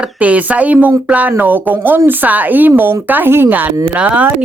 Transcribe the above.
Sa imong plano kung unsa imong kahinganan.